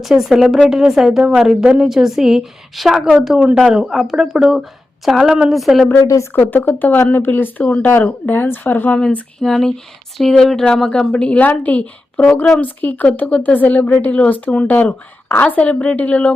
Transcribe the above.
వచ్చే సెలబ్రిటీలు సైతం వారిద్దరిని చూసి షాక్ అవుతూ ఉంటారు. అప్పుడప్పుడు చాలామంది సెలబ్రిటీస్ కొత్త కొత్త వారిని పిలుస్తూ ఉంటారు. డ్యాన్స్ పర్ఫార్మెన్స్కి కానీ, శ్రీదేవి డ్రామా కంపెనీ ఇలాంటి ప్రోగ్రామ్స్కి కొత్త కొత్త సెలబ్రిటీలు వస్తూ ఉంటారు. ఆ సెలబ్రిటీలలో.